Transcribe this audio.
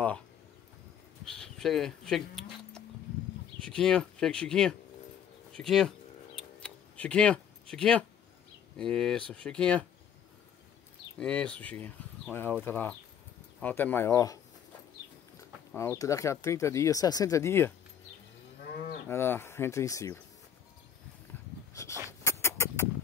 Ó. Chega, chega. Chiquinha, chega, Chiquinha. Chiquinha. Chiquinha, Chiquinha. Isso, Chiquinha. Isso, Chiquinha. Olha a outra lá. A outra é maior. A outra daqui a 30 dias, 60 dias, ela entra em cio.